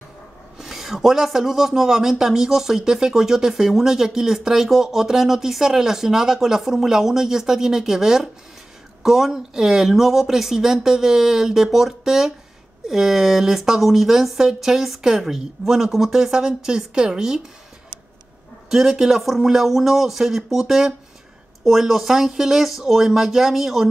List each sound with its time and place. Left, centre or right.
0.6 s speech: centre
18.7 s speech: centre